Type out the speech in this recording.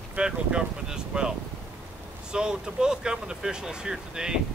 federal government as well. So to both government officials here today,